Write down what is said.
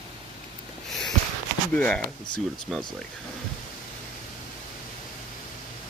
Yeah, let's see what it smells like.